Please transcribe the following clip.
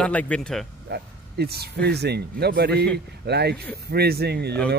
Not like winter. It's freezing. Nobody like freezing.